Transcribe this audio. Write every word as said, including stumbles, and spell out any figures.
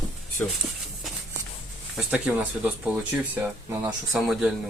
Все. Ось такий у нас відос получився на нашу самодільну.